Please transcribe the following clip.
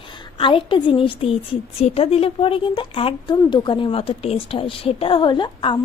আরেকটা জিনিস দিয়েছি যেটা দিলে পরে কিন্তু একদম দোকানের মতো টেস্ট হয়, সেটা হলো।